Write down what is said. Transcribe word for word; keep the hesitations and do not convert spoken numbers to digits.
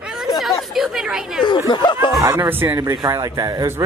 I look so stupid right now. I've never seen anybody cry like that. It was really